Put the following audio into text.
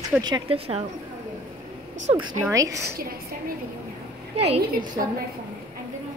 Let's go check this out. This looks nice. Should I start my video now? I need Yeah, you can to plug my phone in. I'm gonna.